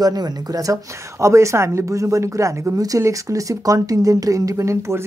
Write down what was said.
गर्ने भन्ने कुरा छ। अब यसमा हामीले बुझ्नुपर्ने कुरा भनेको mutual exclusive, कन्टिन्जेन्ट र इन्डिपेन्डेन्ट।